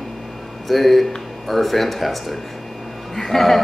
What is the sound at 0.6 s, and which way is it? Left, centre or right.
A man's voice, centre.